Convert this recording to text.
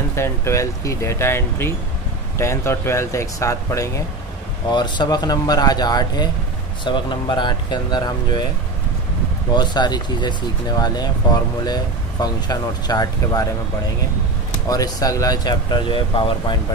10th and 12th की data entry, 10th और 12th एक साथ पढ़ेंगे। और सबक नंबर आज 8 है। सबक नंबर 8 के अंदर हम जो है बहुत सारी चीज़ें सीखने वाले हैं, फार्मूले, फंक्शन और चार्ट के बारे में पढ़ेंगे। और इससे अगला चैप्टर जो है पावर पॉइंट।